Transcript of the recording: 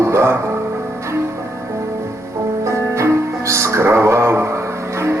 Солдат с кровавых.